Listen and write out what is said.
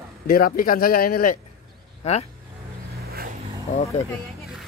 Dirapikan saja ini, Le. Hah? Oke.